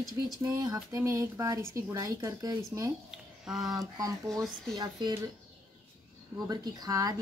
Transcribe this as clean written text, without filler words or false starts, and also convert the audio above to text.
बीच बीच में हफ्ते में एक बार इसकी गुड़ाई कर कर इसमें कंपोस्ट या फिर गोबर की खाद।